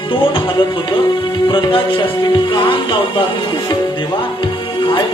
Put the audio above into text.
तोंड हलत होतं. प्रल्हाद शास्त्री कान लावतात, देवा काय.